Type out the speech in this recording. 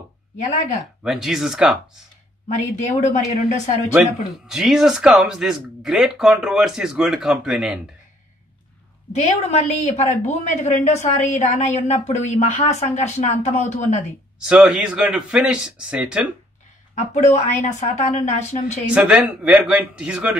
ఎలాగా? When Jesus comes. మరి దేవుడు మరి రెండోసారి When వచ్చినప్పుడు. Jesus comes, this great controversy is going to come to an end. దేవుడు మళ్ళీ భూమి మీదకు రెండోసారి రానై ఉన్నప్పుడు ఈ మహా సంఘర్షణ అంతమవుతూ ఉన్నది. So he is going to finish Satan. అప్పుడు ఆయన సాతాను నాశనం చేయను. So then he's going to